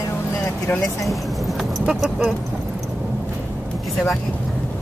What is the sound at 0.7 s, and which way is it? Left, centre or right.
Speech, left.